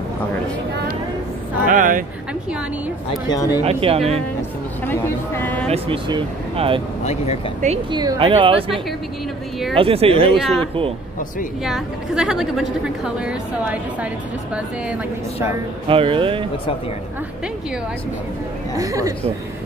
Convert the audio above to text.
Oh, here it is. Hey guys. Hi. I'm Kiani. Hi, Kiani. Hi, Kiani. Nice to meet you, I'm a huge fan. Nice to meet you. Hi. I like your haircut. Thank you. I know, I was my hair beginning of the year. I was gonna say your hair looks really cool. Oh, sweet. Yeah, because I had like a bunch of different colors, so I decided to just buzz in, like make it sharp. Oh, really? Looks healthy right now. Thank you. I appreciate that. Yeah, of course. Cool.